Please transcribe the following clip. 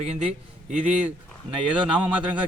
జరిగింది. ఇది ఏదో నామమాత్రంగా.